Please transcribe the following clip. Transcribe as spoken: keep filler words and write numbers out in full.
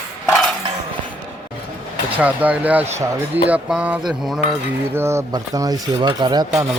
پرشادا لیا چھک جی آپاں تے ہن ویر برتناں دی سیوا کر رہیا۔ دھنواد۔